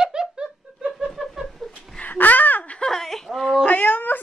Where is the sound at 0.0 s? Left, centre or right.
Centre.